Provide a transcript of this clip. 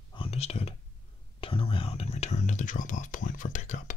Understood. Turn around and return to the drop-off point for pickup.